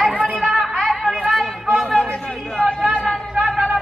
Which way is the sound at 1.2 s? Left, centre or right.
Centre.